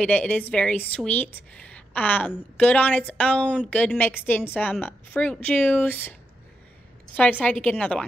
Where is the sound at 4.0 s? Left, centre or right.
Left.